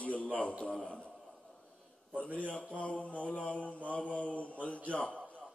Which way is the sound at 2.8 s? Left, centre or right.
Left.